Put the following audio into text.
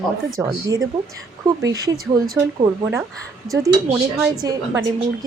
মতো জল দিয়ে দেবো। খুব বেশি ঝোল ঝোল করবো না। যদি মনে হয় যে মানে মুরগি।